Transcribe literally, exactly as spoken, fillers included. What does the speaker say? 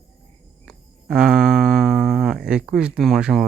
একুশ দিন মনে সম্ভবত।